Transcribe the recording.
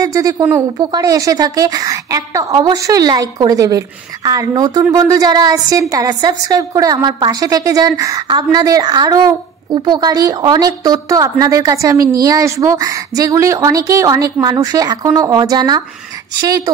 যদি কোনো উপকারে এসে থাকে একটা অবশ্যই লাইক করে দেবেন। আর নতুন বন্ধু যারা আসছেন তারা সাবস্ক্রাইব করে আমার পাশে থেকে যান। আপনাদের আরও উপকারী অনেক তথ্য আপনাদের কাছে আমি নিয়ে আসব, যেগুলি অনেকেই অনেক মানুষে এখনও অজানা, সেই।